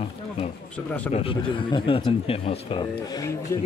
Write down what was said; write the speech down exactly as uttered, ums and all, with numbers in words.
No. Przepraszam, jutro będziemy mieć więcej. Nie ma sprawy. I wzięli.